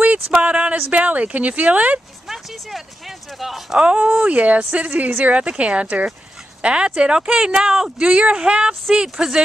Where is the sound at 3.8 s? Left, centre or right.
Right.